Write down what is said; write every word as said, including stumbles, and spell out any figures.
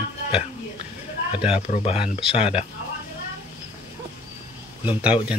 Dah ada perubahan besar dah. Belum tahu.